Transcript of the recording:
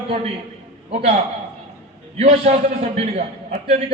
తోటి ఒక యువ శాసనసభ్యునిగా అత్యధిక.